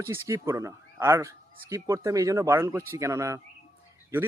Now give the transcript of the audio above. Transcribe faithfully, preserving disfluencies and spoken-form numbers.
Skip করো না। আর skip করতে আমি এই জন্য বারণ করছি, কেননা যদি